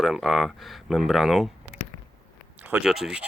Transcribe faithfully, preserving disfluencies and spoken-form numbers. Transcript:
A membraną. Chodzi oczywiście